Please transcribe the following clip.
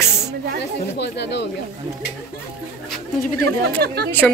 बहुत ज्यादा हो गया। मुझे भी देना।